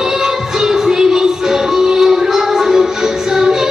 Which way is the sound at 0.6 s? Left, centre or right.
Centre.